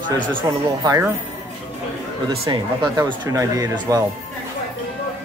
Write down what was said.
So is this one a little higher or the same? I thought that was $298 as well.